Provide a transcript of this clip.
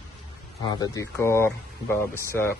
هذا ديكور باب السائق.